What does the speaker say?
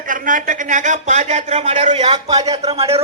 ಕರ್ನಾಟಕನ್ಯಾಗ ಪಾದಯಾತ್ರೆ ಮಾಡ್ಯಾರು. ಯಾಕೆ ಪಾದಯಾತ್ರೆ ಮಾಡ್ಯಾರು?